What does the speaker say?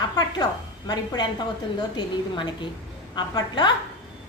అప్పట్లో, మరి ఇప్పుడు ఎంత అవుతుందో తెలియదు మనకి. అప్పట్లో.